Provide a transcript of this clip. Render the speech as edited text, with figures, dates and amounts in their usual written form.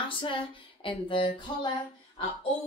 Outer and the collar are all